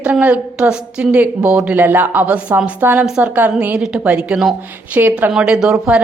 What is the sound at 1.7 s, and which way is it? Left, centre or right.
Speech, right.